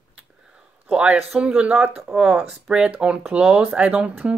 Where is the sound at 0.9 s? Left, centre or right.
Centre.